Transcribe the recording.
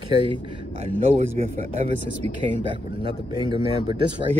I know it's been forever since we came back with another banger, man, but this right here.